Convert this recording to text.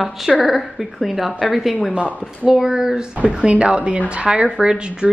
Not sure. We cleaned off everything. We mopped the floors. We cleaned out the entire fridge. Drew